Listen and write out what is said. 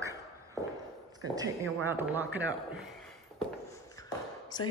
It's gonna take me a while to lock it up. So